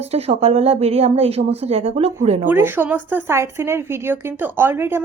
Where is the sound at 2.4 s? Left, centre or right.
Centre.